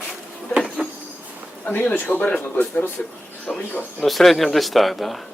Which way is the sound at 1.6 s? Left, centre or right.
Left.